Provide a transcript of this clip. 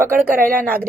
ધરપકડ કરાયેલા નાગરિક.